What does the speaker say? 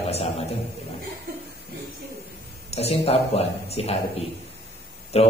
Kasama dun, di ba? Kasi yung top 1, si Harvey.